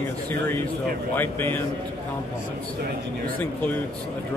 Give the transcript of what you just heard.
A series of wideband components. This includes a